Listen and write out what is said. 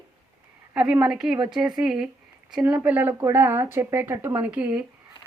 అవి మనకి వచ్చేసి చిన్న పిల్లలకు కూడా చెప్పేటట్టు మనకి.